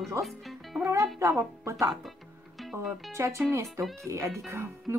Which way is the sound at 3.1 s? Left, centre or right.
Right.